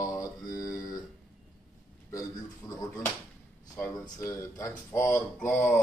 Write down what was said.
Very beautiful hotel. So I want to say thanks for God.